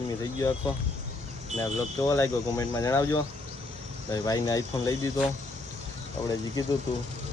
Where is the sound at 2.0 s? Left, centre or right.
Centre.